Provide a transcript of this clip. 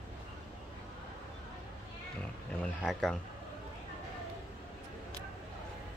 Để mình hạ cần.